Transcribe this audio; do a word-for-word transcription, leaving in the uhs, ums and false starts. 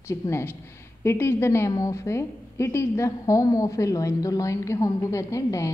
Chick nest. It is the name of a it is the home of a lion. तो lion के home को कहते हैं।